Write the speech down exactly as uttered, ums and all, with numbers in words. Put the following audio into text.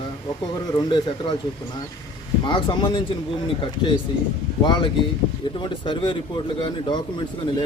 ఒక్కొక్కరు రెండేసి ఎకరాలు చొప్పున మాకు సంబంధించిన భూమిని కట్ చేసి వాళ్ళకి ఎటువంటి సర్వే రిపోర్ట్లు కానీ డాక్యుమెంట్స్ కానీ.